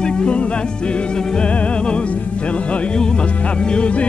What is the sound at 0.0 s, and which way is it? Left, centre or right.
Music, left.